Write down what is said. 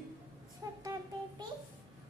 छोटा बेबी।